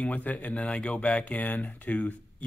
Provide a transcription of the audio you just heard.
With it, and then I go back in to